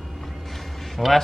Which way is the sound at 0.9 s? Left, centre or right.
Centre.